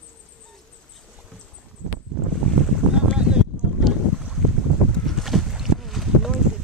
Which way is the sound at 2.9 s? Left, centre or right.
Centre.